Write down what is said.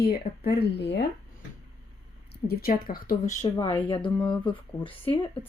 Перле. Дівчатка, хто вишиває, я думаю, ви в курсі.